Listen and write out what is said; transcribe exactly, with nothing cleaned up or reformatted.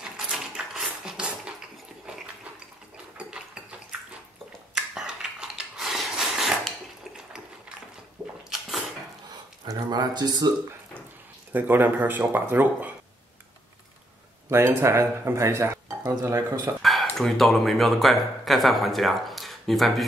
来点麻辣鸡丝，再搞两片小把子肉，来腌菜安安排一下，然后再来颗蒜。终于到了美妙的盖盖饭环节啊！米饭必须。